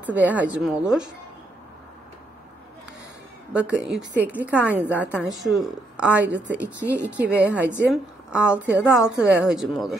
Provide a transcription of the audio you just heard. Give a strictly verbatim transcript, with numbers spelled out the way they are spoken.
V hacim olur. Bakın yükseklik aynı zaten. Şu ayrıtı ikiye iki V hacim, altıya da altı V hacim olur.